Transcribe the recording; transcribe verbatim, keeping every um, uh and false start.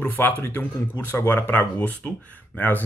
O fato de ter um concurso agora para agosto, né? As